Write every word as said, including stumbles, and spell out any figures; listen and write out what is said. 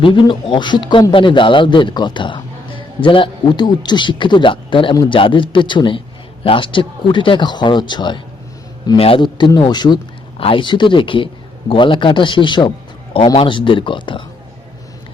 বিভিন্ন ওষুধ কোম্পানির দালালদের কথা, যারা অতি উচ্চ শিক্ষিত ডাক্তার এবং যাদের পেছনে রাষ্ট্রে কোটি টাকা খরচ হয়। মেয়াদ উত্তীর্ণ ওষুধ আইসিইউতে রেখে গলা কাটা সেসব অমানুষদের কথা।